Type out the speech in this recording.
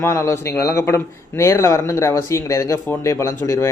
ஆலோசனைகள் வழங்கப்படும். நேரில் வரணுங்கிற அவசியம் கிடையாதுங்க. ஃபோன்லேயே பலன் சொல்லிடுவேன்.